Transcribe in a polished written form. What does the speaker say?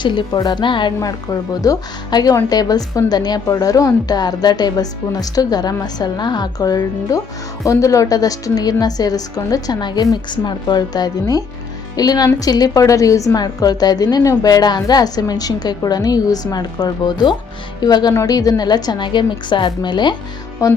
Chilli ಪೌಡರ್ನ add ಮಾಡ್ಕೊಳ್ಬೋದು. ಹಾಗೆ 1 ಟೇಬಲ್ ಸ್ಪೂನ್ ಧನಿಯಾ ಪೌಡರು, ಒಂದು ಅರ್ಧ ಟೇಬಲ್ ಸ್ಪೂನಷ್ಟು ಗರಂ ಮಸಾಲನ ಹಾಕ್ಕೊಂಡು ಒಂದು ಲೋಟದಷ್ಟು ನೀರನ್ನ ಸೇರಿಸ್ಕೊಂಡು ಚೆನ್ನಾಗಿ ಮಿಕ್ಸ್ ಮಾಡ್ಕೊಳ್ತಾ ಇದ್ದೀನಿ. ಇಲ್ಲಿ ನಾನು chilli powder use ಮಾಡ್ಕೊಳ್ತಾ ಇದ್ದೀನಿ. ನೀವು ಬೇಡ ಅಂದರೆ ಹಸಿಮೆಣ್ಸಿನ್ಕಾಯಿ ಕೂಡ ಯೂಸ್ ಮಾಡ್ಕೊಳ್ಬೋದು. ಇವಾಗ ನೋಡಿ, ಇದನ್ನೆಲ್ಲ ಚೆನ್ನಾಗಿ ಮಿಕ್ಸ್ ಆದಮೇಲೆ ಒಂದು